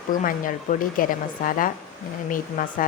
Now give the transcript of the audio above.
ഉപ്പ്, മഞ്ഞൾപ്പൊടി, ഗരം മസാല, മീറ്റ് മസാല.